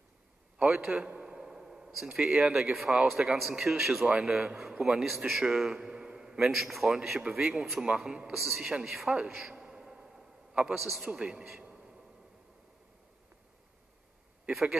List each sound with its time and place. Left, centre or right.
0.7 s speech: centre
1.1 s a sound: centre
2.1 s speech: centre
5.9 s a sound: centre
6.4 s speech: centre
9.6 s a sound: centre
10.7 s speech: centre
11.1 s speech: right
14.5 s speech: centre